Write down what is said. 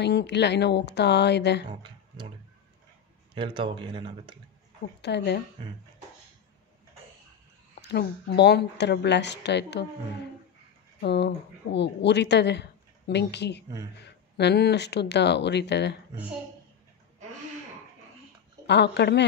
ಇಲ್ಲ, ಇನ್ನೂ ಹೋಗ್ತಾ ಇದೆ. ಓಕೆ, ನೋಡಿ, ಹೇಳ್ತಾ ಹೋಗಿ ಏನೇನಾಗುತ್ತೆ ಅಲ್ಲಿ. ಹೋಗ್ತಾ ಇದೆ. ಬಾಂಬ್ ಥರ ಬ್ಲಾಸ್ಟ್ ಆಯಿತು. ಉರಿತಾ ಇದೆ ಬೆಂಕಿ. ನನ್ನಷ್ಟು ಉದ್ದ ಉರಿತಾ ಇದೆ. ಕಡಿಮೆ.